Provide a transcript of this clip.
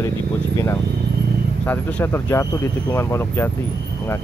Dipo Cipinang. Saat itu saya terjatuh di tikungan Pondok Jati,